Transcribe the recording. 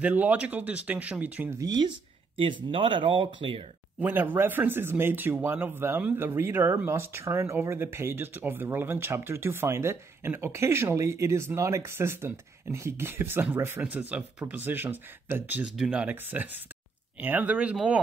The logical distinction between these is not at all clear. When a reference is made to one of them, the reader must turn over the pages of the relevant chapter to find it, and occasionally it is non-existent, and he gives some references of propositions that just do not exist. And there is more.